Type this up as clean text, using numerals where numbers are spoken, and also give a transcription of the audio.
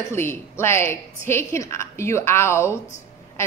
Like taking you out.